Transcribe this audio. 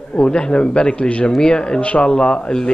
ونحن بنبارك للجميع إن شاء الله. اللي.